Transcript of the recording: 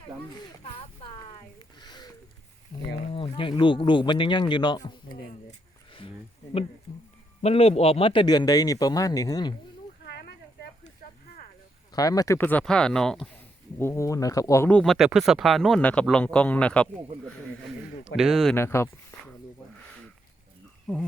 อ๋อยังลูกมันยังอยู่เนาะ มันเริ่มออกมาแต่เดือนใดนี่ประมาณนี่ฮึนี่ ลูกขายมาตั้งแต่พฤษภาแล้วค่ะ ขายมาถึงพฤษภาเนาะโอ้นะครับ ออกลูกมาแต่พฤษภาโน่นนะครับลองกองนะครับ เด้อนะครับ